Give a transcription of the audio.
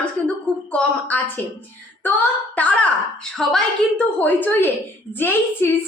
কিন্তু খুব কম আছে। তো তারা সবাই কিন্তু হইচইয়ে যেই সিরিজ।